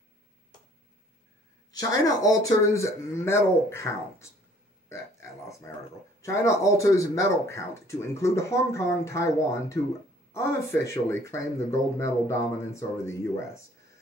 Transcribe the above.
China alters medal count. I lost my article. China alters medal count to include Hong Kong, Taiwan to unofficially claim the gold medal dominance over the U.S.